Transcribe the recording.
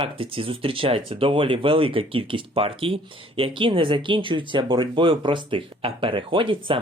Практиці зустрічається доволі велика кількість партій, які не закінчуються боротьбою простих, а переходять саме.